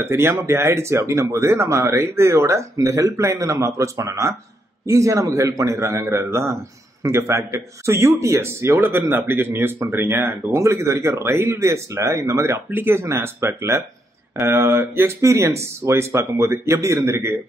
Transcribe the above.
தெரியாம இப்படி ஆயிடுச்சு அப்படின்னும் போது நம்ம ரயில்வேயோட இந்த ஹெல்ப் லைன் நம்ம அப்ரோச் பண்ணோம்னா ஈஸியா நமக்கு ஹெல்ப் பண்ணிடுறாங்கிறது தான் இங்க fact. So UTS எவ்வளவு பேர் இந்த அப்ளிகேஷன் யூஸ் பண்றீங்க? அண்ட் உங்களுக்கு இது வரைக்கும் ரயில்வேஸ்ல இந்த மாதிரி அப்ளிகேஷன் ஆஸ்பெக்ட்ல எக்ஸ்பீரியன்ஸ் வைஸ் பார்க்கும்போது எப்படி இருந்திருக்கு?